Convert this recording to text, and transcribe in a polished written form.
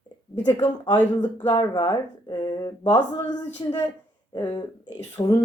Bir takım ayrılıklar var. Bazılarınız için de sorunlar.